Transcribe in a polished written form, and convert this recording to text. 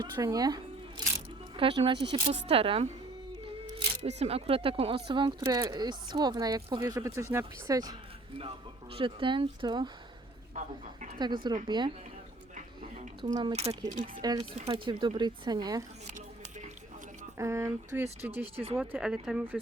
Życzenie. W każdym razie się postaram. Jestem akurat taką osobą, która jest słowna, jak powie, żeby coś napisać, że ten, to tak zrobię. Tu mamy takie XL, słuchajcie, w dobrej cenie. Tu jest 30 zł, ale tam już jest.